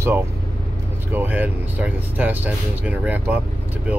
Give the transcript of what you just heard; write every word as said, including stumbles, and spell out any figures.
So let's go ahead and start this test. Engine's gonna ramp up to build.